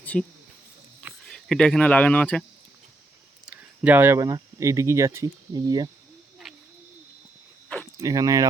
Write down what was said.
এটা এখানে লাগানো আছে, যাওয়া যাবে না, এইদিকেই যাচ্ছি এগিয়ে। এখানে।